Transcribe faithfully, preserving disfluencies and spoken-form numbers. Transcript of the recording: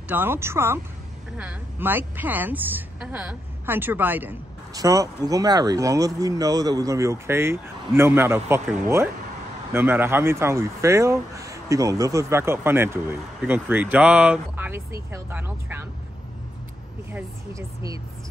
Donald Trump, Uh-huh. Mike Pence, Uh-huh. Hunter Biden. Trump, we're gonna marry. As long as we know that we're gonna be okay, no matter fucking what, no matter how many times we fail, he gonna lift us back up financially. He gonna create jobs. We'll obviously kill Donald Trump because he just needs